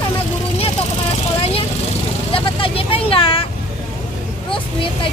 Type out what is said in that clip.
Sama gurunya atau kepala sekolahnya, dapat KJP enggak? Terus duit.